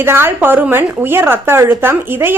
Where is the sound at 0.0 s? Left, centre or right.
Right.